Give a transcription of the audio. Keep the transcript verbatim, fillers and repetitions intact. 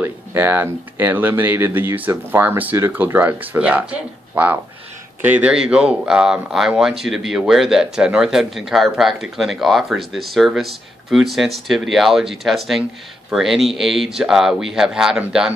And, and eliminated the use of pharmaceutical drugs for that. Yeah, it did. Wow. Okay, there you go. Um, I want you to be aware that uh, North Edmonton Chiropractic Clinic offers this service, food sensitivity allergy testing for any age. Uh, we have had them done.